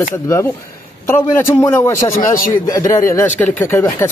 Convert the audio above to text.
سد بابو. طراو بيناتهم مناوشات مع شي دراري، علاش قال لك.